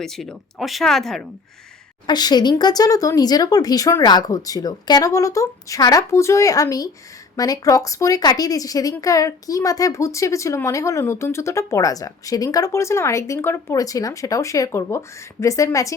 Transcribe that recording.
হয়েছিল, অসাধারণ। আর সেদিনকার জানো তো নিজের ওপর ভীষণ রাগ হচ্ছিল। কেন বলো তো? সারা পুজোয় আমি মানে ক্রক্স পরে কাটিয়ে দিয়েছি। সেদিনকার কি মাথায় ভূত চেপেছিল, মনে হলো নতুন জুতোটা পরা যাক। সেদিনকারও পরেছিলাম, আরেকদিনকারও পরেছিলাম, সেটাও শেয়ার করবো। ড্রেসের ম্যাচিং।